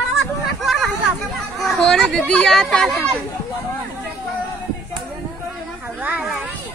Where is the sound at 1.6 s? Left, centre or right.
Centre.